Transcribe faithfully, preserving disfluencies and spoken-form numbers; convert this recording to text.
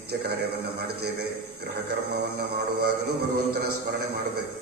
ನಿತ್ಯ ಕಾರ್ಯವನ್ನು ಮಾಡ್ತೇವೆ. ಗೃಹಕರ್ಮವನ್ನು ಮಾಡುವಾಗಲೂ ಭಗವಂತನ ಸ್ಮರಣೆ ಮಾಡಬೇಕು.